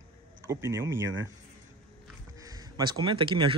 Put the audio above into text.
Opinião minha, né? Mas comenta aqui, me ajuda.